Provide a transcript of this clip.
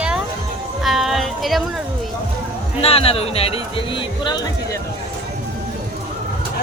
আর এটা মনে হয় রুই। না না, রুই না, এই কোরাল নাকি যেন।